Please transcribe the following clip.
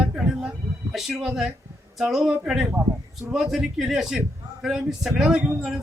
पॅनेलला आशीर्वाद आहे. चाळोबा पॅनेल सुरुवात जरी केली असेल तरी आम्ही सगळ्यांना घेऊन जाण्याचा.